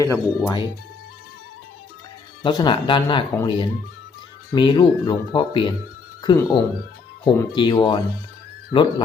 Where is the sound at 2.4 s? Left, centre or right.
Centre.